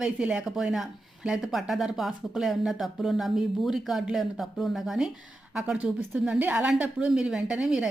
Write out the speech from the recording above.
లేకపోయినా, లేకపోతే పట్టాదారు పాస్బుక్లో ఏమన్నా తప్పులు ఉన్నా, మీ భూ రికార్డులో ఏమన్నా తప్పులు ఉన్నా కానీ అక్కడ చూపిస్తుందండి. అలాంటప్పుడు మీరు వెంటనే మీ